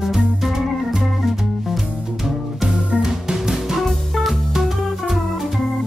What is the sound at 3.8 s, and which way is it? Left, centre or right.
Music, centre.